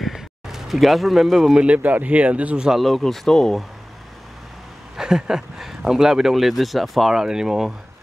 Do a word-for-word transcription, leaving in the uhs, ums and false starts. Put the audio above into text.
You guys remember when we lived out here and this was our local store? I'm glad we don't live this that far out anymore.